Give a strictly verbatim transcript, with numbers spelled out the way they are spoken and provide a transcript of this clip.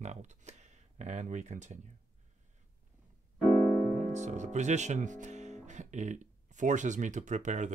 Note, and we continue. Right, so the position, it forces me to prepare the